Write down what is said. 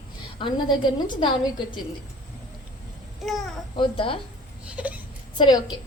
అన్న దగ్గర నుంచి దాన్వికి వచ్చింది. వద్దా? సరే, ఓకే.